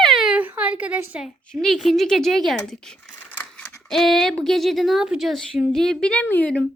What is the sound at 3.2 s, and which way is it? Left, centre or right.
Scissors, left.